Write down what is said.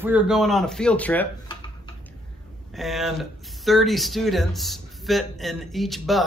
If we were going on a field trip and 30 students fit in each bus.